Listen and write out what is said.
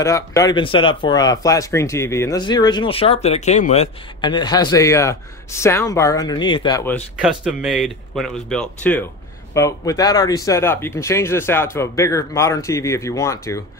Up. It's already been set up for a flat screen TV, and this is the original Sharp that it came with, and it has a sound bar underneath that was custom made when it was built too. But with that already set up, you can change this out to a bigger modern TV if you want to.